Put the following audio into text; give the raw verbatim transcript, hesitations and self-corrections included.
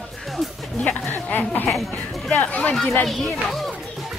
Ya, eh, eh. Udah mau jilat-jilat.